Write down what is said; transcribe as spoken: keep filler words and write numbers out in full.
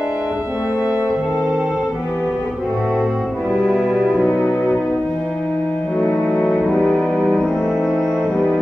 (no speech)